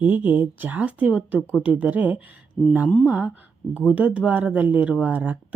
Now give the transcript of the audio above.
ಹೀಗೆ ಜಾಸ್ತಿ ಹೊತ್ತು ಕೂತಿದ್ದರೆ ನಮ್ಮ ಗುದದ್ವಾರದಲ್ಲಿರುವ ರಕ್ತ.